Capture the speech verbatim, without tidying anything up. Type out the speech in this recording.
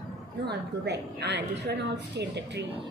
No, I go back. Ah, this one all stay in the tree.